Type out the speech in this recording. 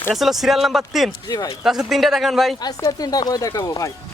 এটা ছিল serial number 3। জি ভাই। তো আজকে তিনটা দেখান ভাই। আজকে তিনটা করে দেখাবো ভাই।